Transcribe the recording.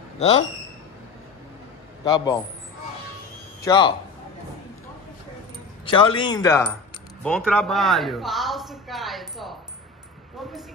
Hã? Tá bom. Tchau. Tchau, linda. Bom trabalho. É falso, Caio, só.